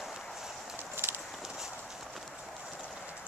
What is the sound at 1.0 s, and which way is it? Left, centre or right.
Clip-clop, right.